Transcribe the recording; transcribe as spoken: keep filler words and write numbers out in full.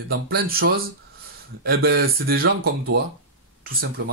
Dans plein de choses, eh ben, c'est des gens comme toi, tout simplement.